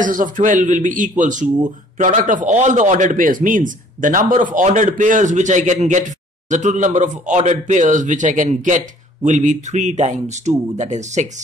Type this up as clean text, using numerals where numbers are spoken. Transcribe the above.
Of 12 will be equal to product of all the ordered pairs, means the number of ordered pairs which I can get, the total number of ordered pairs which I can get will be 3 times 2, that is 6.